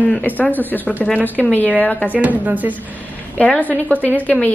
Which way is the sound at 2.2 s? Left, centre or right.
Right.